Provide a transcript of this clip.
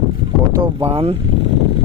কত বান।